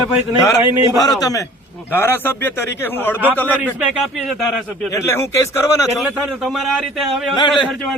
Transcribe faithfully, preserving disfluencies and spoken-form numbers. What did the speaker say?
ભાઈ, નહીં, કાંઈ નહીં. ઉભા રહો તમે. ધારાસભ્ય તરીકે હું અડધો કલાક રિસ્પેક્ટ આપીએ છીએ ધારાસભ્ય. એટલે હું કેસ કરવાના છો? એટલે તમારે આ રીતે હવે ના, એટલે- ખર્ચવાની.